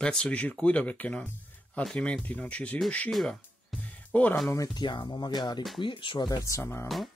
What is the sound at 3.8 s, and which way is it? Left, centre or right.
Music, left.